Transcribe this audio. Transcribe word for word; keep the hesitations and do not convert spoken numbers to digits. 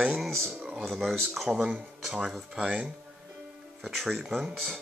Pains are the most common type of pain for treatment.